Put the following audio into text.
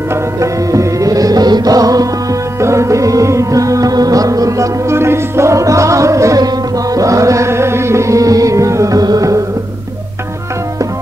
تیری بہو مت لکڑی سوٹا تیری پرے۔